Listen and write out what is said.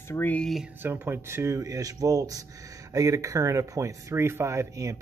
7.2-ish volts. I get a current of 0.35 amperes.